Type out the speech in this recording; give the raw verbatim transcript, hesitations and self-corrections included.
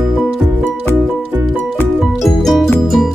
(no speech)